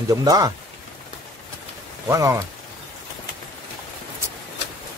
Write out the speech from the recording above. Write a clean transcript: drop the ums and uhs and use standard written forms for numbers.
Dụng đó quá ngon à.